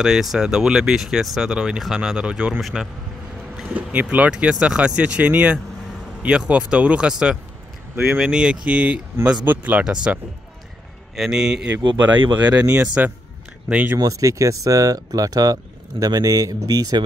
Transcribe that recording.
رئیسه، د او لبیش که استه درو اینی خانه درو جور مشنه. ای پلاٹ که استه خاصیت شی اینیه، یک خو افتو رخ استه، دویم اینیه که مضبوط پلاٹ استه، یعنی یگو برایی وغیره نی استه. د اینجا موستلی که استه پلاٹا د منی B7.